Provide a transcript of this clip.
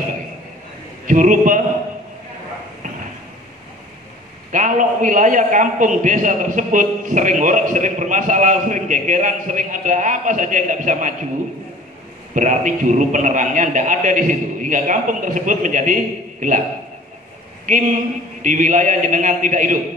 Juru kalau wilayah kampung desa tersebut sering horeg, sering bermasalah, sering gegeran, sering ada apa saja yang tidak bisa maju, berarti juru penerangnya tidak ada di situ, hingga kampung tersebut menjadi gelap. Kim di wilayah jenengan tidak hidup.